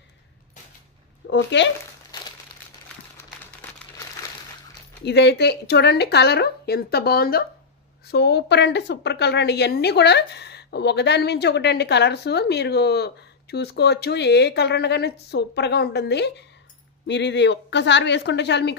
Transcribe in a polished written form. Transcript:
Okay, ఇదైతే చూడండి colour ఎంత బాగుందో, సూపర్ అంటే సూపర్ కలర్ అండి. ఇవన్నీ కూడా ఒకదాని మించి ఒకటండి కలర్స్, మీరు చూసుకోవచ్చు. ఏ కలర్ అయినా కానీ సూపర్గా ఉంటుంది. మీరు ఇది ఒక్కసారి వేసుకుంటే చాలు మీకు.